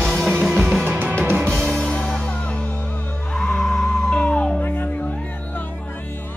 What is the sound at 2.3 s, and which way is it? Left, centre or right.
Music, left.